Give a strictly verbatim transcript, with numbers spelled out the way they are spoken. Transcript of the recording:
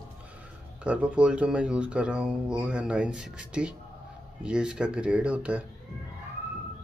Carbopol जो मैं use कर रहा हूँ वो है नाइन सिक्सटी, ये इसका ग्रेड होता है।